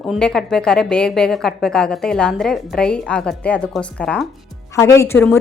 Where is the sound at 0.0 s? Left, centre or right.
Centre.